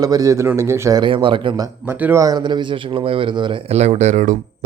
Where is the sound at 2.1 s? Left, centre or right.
Right.